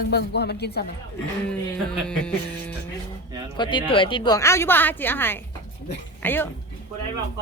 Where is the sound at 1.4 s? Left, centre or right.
Centre.